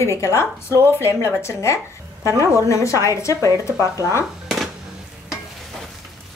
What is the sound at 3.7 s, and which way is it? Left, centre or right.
Speech, right.